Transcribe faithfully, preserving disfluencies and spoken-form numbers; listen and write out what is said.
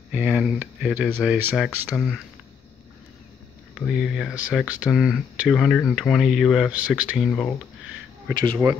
And it is a Saxton, I believe, yeah, Saxton two hundred twenty U F sixteen volt, which is what